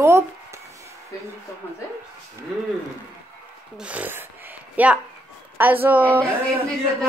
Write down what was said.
Film dich doch mal selbst. Ja, also. Ergebnisse.